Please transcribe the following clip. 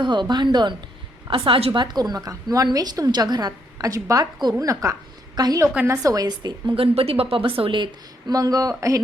भांडण असं अजिबात करू नका. नॉनव्हेज तुमच्या घरात अजिबात करू नका. काही लोकांना सवय असते, मग गणपती बाप्पा बसवलेत, मग हे.